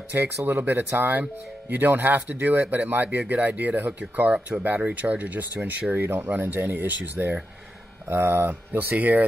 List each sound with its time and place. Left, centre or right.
0.1 s speech: right
8.9 s speech: right